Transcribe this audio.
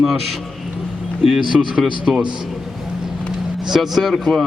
Наш Ісус Христос. Ця церква.